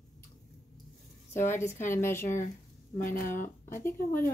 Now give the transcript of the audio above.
So I just kind of measure mine out. I think I what do